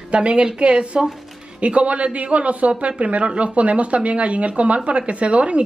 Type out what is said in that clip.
También el queso. Y como les digo, los sopes primero los ponemos también ahí en el comal para que se doren y